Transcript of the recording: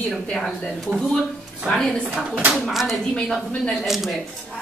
نتاع الحضور، معناها نستحقوا يكون معنا ديما ينظم لنا الأجواء.